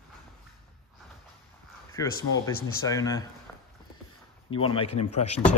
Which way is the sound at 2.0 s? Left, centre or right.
Centre.